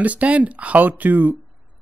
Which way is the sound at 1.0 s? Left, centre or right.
Right.